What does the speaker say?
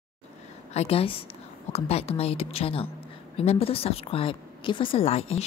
Hi guys, welcome back to my YouTube channel. Remember to subscribe, give us a like and